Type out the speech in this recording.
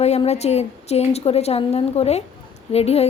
আমরা চেঞ্জ করে চান করে রেডি হয়ে।